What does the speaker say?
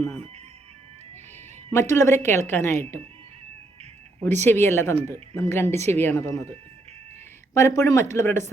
എന്നാണ്. മറ്റുള്ളവരെ കേൾക്കാനായിട്ടും ഒരു ചെവിയല്ല തന്നത്, നമുക്ക് രണ്ട് ചെവിയാണ് തന്നത്. പലപ്പോഴും മറ്റുള്ളവരുടെ.